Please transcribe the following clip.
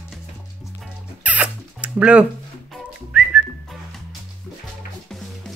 Blue.